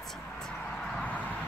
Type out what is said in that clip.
Site.